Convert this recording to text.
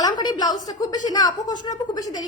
কালামকারী ব্লাউজটা খুব বেশি না আপু, কষ্ট আপু, খুব বেশি দেরি।